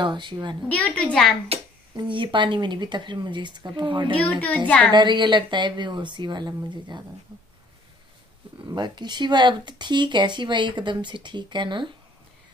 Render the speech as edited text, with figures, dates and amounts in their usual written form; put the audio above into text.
Shiva ना Due to jam. ये पानी में नहीं पीता, फिर मुझे इसका बहुत डर लगता है। इसका डर ये लगता है बेहोशी वाला मुझे ज्यादा। तो बाकी शिवा अब तो ठीक है, शिवा एकदम से ठीक है ना।